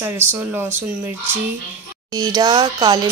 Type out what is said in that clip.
सरसों, लहसुन, मिर्ची, जीरा, काली।